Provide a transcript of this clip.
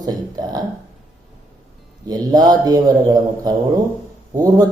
ಸಹಿತ ಎಲ್ಲ ದೇವರುಗಳ ಮುಖಗಳು ಪೂರ್ವ.